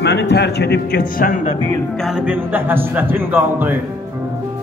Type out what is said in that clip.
Məni tərk edib getsən də bil, qəlbimdə həsrətin qaldı.